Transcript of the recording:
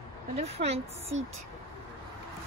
For the front seat.